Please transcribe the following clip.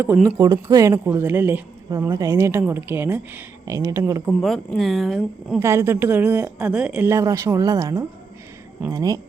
ഒന്ന് കൊടുക്കുകയാണ് കൂടുതലല്ലേ. അപ്പോൾ നമ്മൾ കൈനീട്ടം കൊടുക്കുകയാണ്. കൈനീട്ടം കൊടുക്കുമ്പോൾ കാല് തൊട്ട് തൊഴുക, അത് എല്ലാ പ്രാവശ്യവും ഉള്ളതാണ്. അങ്ങനെ.